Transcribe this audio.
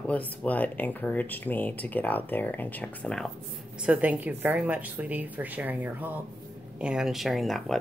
Was what encouraged me to get out there and check some out. So thank you very much, sweetie, for sharing your haul and sharing that website.